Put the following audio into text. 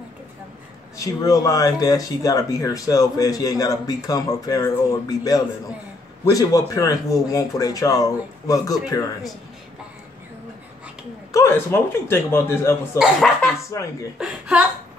She realized that she gotta be herself and she ain't gotta become her parent or be better than them. Which is what parents will want for their child. Well, good parents. Go ahead, Samara. What you think about this episode? Singing. Huh?